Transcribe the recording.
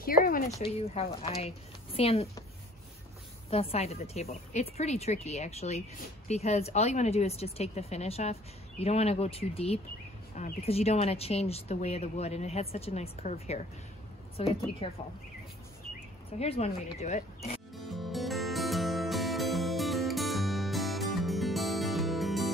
Here I want to show you how I sand the side of the table. It's pretty tricky actually, because all you want to do is just take the finish off. You don't want to go too deep because you don't want to change the way of the wood, and it has such a nice curve here. So we have to be careful. So here's one way to do it.